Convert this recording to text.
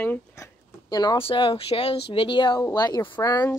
And also share this video, let your friends.